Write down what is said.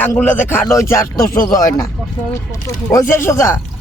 আঙ্গুলে যে খাটো হয়েছে আর তো সোজা হয় না, হয়েছে সোজা।